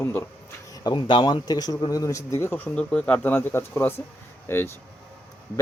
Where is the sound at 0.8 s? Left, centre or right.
Left.